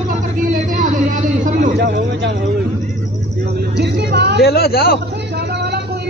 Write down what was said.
करके लेते हैं, आ जाइए, आ जाइए सभी लोग। जिसके पास ले लो जाओ। सबसे ज्यादा वाला कोई।